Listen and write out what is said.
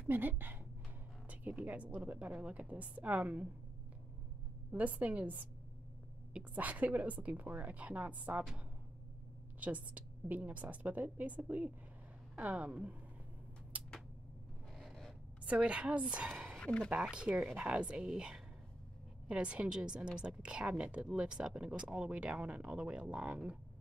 Minute to give you guys a little bit better look at this. This thing is exactly what I was looking for. I cannot stop just being obsessed with it, basically. So it has, in the back here, it has hinges, and there's like a cabinet that lifts up and it goes all the way down and all the way along.